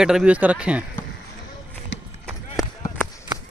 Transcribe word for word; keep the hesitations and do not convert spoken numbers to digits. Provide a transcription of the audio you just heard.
भी यूज़ कर रखे हैं।